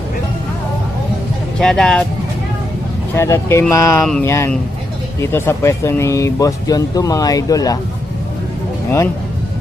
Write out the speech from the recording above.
Shout out. Shout out kay ma'am. Yan. Dito sa pwesto ni Boss John to, mga idol ah. Yun.